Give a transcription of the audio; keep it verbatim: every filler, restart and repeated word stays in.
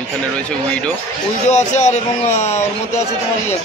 এখানে রয়েছে widow. Widow আছে, আর এবং ওর মধ্যে আছে তোমার ইয়ে।